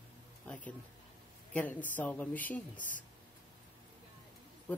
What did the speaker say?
I can get it and sell the machines.